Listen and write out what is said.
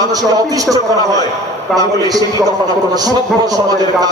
মানুষকে অতিষ্ঠ করা হয়, তাহলে সেটি কখনো কোনো সভ্য সমাজের কাজ।